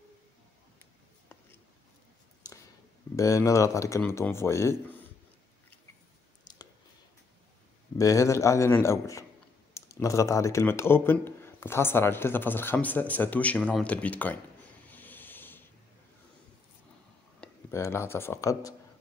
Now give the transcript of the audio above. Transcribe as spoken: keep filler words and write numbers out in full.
نضغط على كلمة envoyer. بهذا الإعلان الأول نضغط على كلمة open، نتحصل على ثلاثة فاصل خمسة ساتوشي من عملة البيتكوين. لحظة فقط.